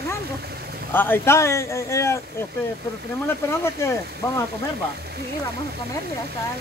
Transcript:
Algo. Ah, ahí está, ella, pero tenemos la esperanza que vamos a comer, va. Sí, vamos a comer, ya está.